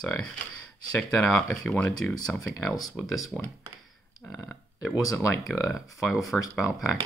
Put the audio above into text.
So check that out if you want to do something else with this one. It wasn't like the 501st Battlepack.